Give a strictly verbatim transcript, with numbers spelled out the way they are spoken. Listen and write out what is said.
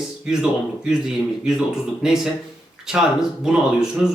yüzde onluk, yüzde yirmilik, yüzde otuzluk neyse karınız, bunu alıyorsunuz.